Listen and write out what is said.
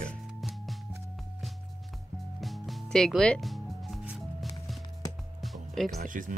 Diglett. Oh my gosh, she's